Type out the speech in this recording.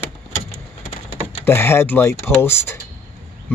The headlight post.